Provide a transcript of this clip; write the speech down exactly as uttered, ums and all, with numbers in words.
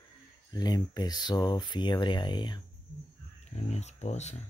Le empezó fiebre a ella, a mi esposa.